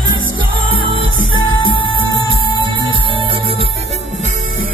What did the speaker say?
Las cosas.